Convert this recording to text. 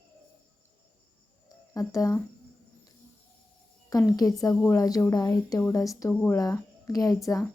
आता कणकेचा गोळा जेवढा आहे तेवढाच तो गोळा घ्यायचा.